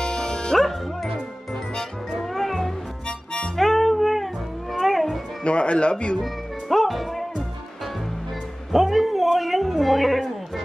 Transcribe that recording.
Nora, I love you.